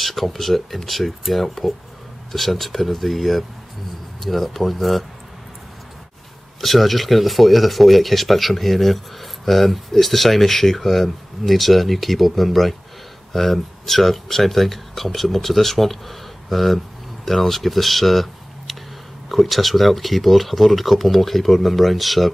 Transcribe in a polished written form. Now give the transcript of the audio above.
Composite into the output, the center pin of the, you know, that point there. So just looking at the other 48K Spectrum here now, it's the same issue, needs a new keyboard membrane. So same thing, composite mod to this one. Then I'll just give this quick test without the keyboard. I've ordered a couple more keyboard membranes, so.